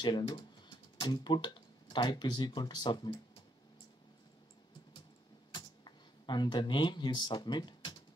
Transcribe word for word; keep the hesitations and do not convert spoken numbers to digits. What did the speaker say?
చేయలేదు. Input type is equal to submit and the name is submit.